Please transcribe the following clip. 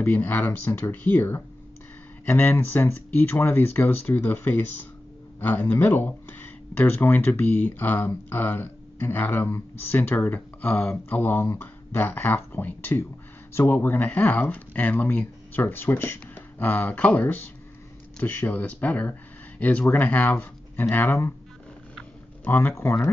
Be an atom centered here. And then since each one of these goes through the face in the middle, there's going to be an atom centered along that half point too. So what we're going to have, and let me sort of switch colors to show this better, is we're going to have an atom on the corners.